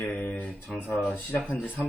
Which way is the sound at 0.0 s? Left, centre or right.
Left.